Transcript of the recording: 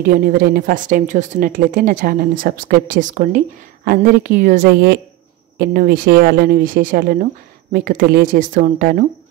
వీడియోని ఎవరైనా first time చూస్తున్నట్లయితే నా ఛానల్ని సబ్స్క్రైబ్ చేసుకోండి. అందరికీ యూజ్ అయ్యే ఎన్నో విషయాలను, విశేషాలను మీకు తెలియజేస్తూ ఉంటాను.